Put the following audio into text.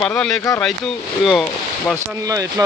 వరద లేక రైతు వర్షంలో ఎట్లా.